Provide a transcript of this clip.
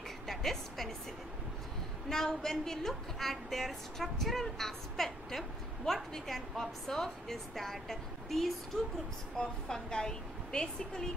that is penicillin. Now when we look at their structural aspect, what we can observe is that these two groups of fungi basically